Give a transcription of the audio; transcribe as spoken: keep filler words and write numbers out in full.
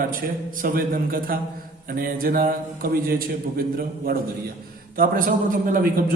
છે સંવેદન કથા અને જેના કવિ જે છે ભૂપેન્દ્ર વાડોદરિયા. તો આપણે સૌપ્રથમ પહેલા વિકલ્પ.